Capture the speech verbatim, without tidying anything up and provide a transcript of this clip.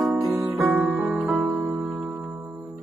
के हम।